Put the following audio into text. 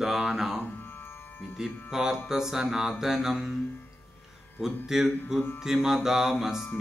ഭൂതാനാം വിധി പാർത്ഥ സനാതനം ബുദ്ധിർബുദ്ധിമതാമസ്മി.